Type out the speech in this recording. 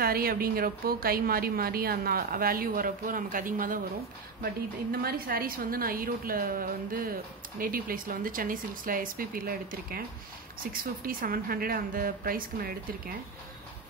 சாரீ அப்படிங்கிறப்போ கை மாறி மாறி அந்த வேல்யூ வரப்போ நமக்கு அதிகமாக தான் வரும். பட் இது இந்த மாதிரி சாரீஸ் வந்து நான் ஈரோட்டில் வந்து நேட்டிவ் பிளேஸில் வந்து சென்னை சில்க்ஸில் எஸ்பிபியில் எடுத்திருக்கேன். 650 700 அந்த ப்ரைஸ்க்கு நான் எடுத்திருக்கேன்.